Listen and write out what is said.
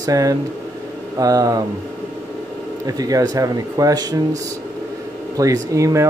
End. If you guys have any questions, please email.